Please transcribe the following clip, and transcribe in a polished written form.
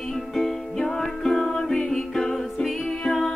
Your glory goes beyond.